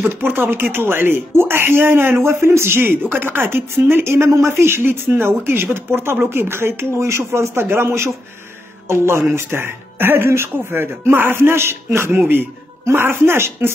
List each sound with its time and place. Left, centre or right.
0.0 s a woman's voice: right